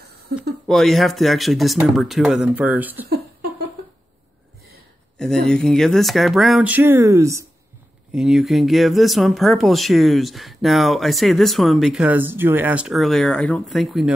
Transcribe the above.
Well, you have to actually dismember two of them first. And then you can give this guy brown shoes. And you can give this one purple shoes. Now, I say this one because Julie asked earlier, I don't think we know.